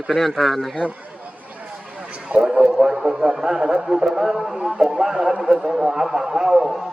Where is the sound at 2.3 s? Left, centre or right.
Right.